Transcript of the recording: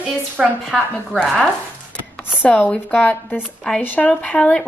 Is from Pat McGrath. So we've got this eyeshadow palette.